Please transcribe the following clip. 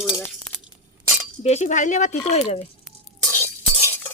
এবার বেশি ভাজলে আবার তিতো হয়ে যাবে।